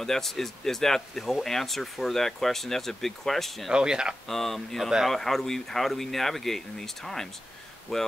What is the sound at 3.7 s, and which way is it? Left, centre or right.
Speech, centre.